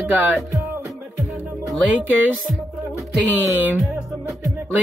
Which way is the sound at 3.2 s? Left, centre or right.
Right.